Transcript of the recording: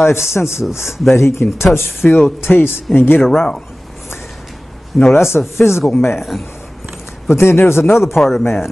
Senses that he can touch, feel, taste, and get around. You know, that's a physical man. But then there's another part of man.